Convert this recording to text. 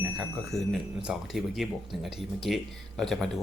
นะครับก็คือ1 2นาทีเมื่อกี้บวก1นาทีเมื่อกี้ เราจะมาดู